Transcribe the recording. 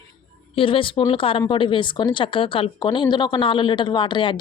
20 స్పూన్లు కారం పొడి వేసుకొని చక్కగా కలుపుకొని ఇందులో ఒక 4 litre water add.